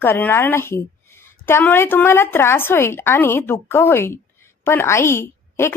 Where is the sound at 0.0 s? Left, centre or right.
Centre.